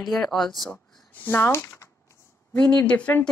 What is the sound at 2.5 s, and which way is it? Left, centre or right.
Speech, centre.